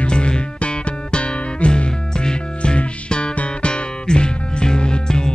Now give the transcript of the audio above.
Way, a big fish in your.